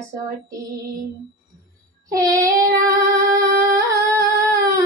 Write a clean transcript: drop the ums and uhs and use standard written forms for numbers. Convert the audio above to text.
ସଟି। ହେ।